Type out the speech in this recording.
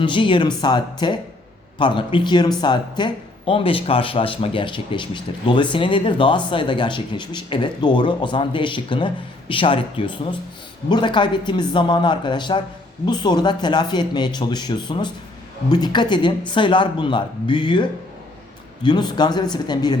Yarım saatte, pardon, ilk yarım saatte 15 karşılaşma gerçekleşmiştir. Dolayısıyla nedir? Daha az sayıda gerçekleşmiş. Evet, doğru. O zaman D şıkkını işaretliyorsunuz. Burada kaybettiğimiz zamanı arkadaşlar bu soruda telafi etmeye çalışıyorsunuz. Bu dikkat edin, sayılar bunlar. Büyüğü Yunus Gamze ve Sepet'ten biri.